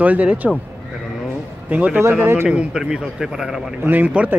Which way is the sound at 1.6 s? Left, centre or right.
Right.